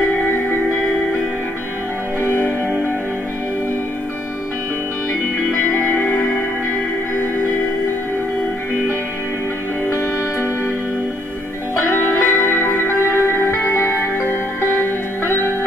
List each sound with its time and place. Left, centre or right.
5.8 s music: left
11.7 s music: left